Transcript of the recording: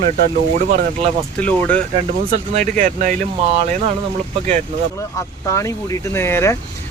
കേട്ടോ ലോഡ് പറഞ്ഞിട്ടുള്ള first load 2-3 സ്ഥലത്തു നിന്നായിട്ട് കയറ്റണായാലും മാളേന്നാണ് നമ്മളിപ്പോൾ കയറ്റുന്നത്. നമ്മൾ അത്താണി കൂടിയിട്ട് നേരെ